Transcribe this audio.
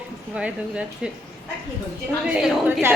ভয়ে দৌড়াচ্ছে। এই অঙ্কিতা।